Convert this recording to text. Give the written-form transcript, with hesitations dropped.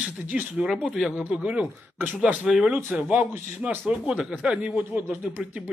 Пишет единственную работу, я говорил, «Государственная революция» в августе 17 года, когда они вот-вот должны прийти были.